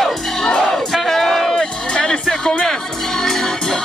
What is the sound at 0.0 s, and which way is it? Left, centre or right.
Crowd, centre.